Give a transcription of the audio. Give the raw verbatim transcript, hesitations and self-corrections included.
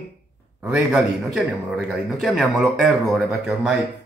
regalino, chiamiamolo regalino, chiamiamolo errore, perché ormai.